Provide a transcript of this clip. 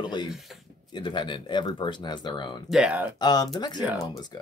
Totally independent. Every person has their own. Yeah. The Mexican one was good.